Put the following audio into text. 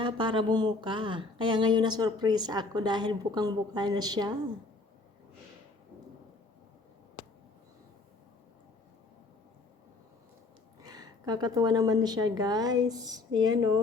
Para bumuka. Kaya ngayon na sorpresa ako dahil bukang-buka na siya. Kakatuwa naman siya, guys. Ayan oh.